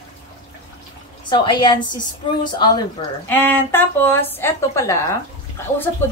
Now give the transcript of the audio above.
So, ayan, si Spruce Oliver. And tapos, eto pala, kausap ko.